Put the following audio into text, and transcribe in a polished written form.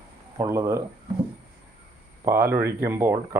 ഉള്ളത്. പാലൊഴിക്കുമ്പോൾ.